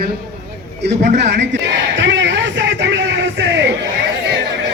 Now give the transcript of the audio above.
இது போன்ற அனைத்து தமிழக அரசு, தமிழக அரசு.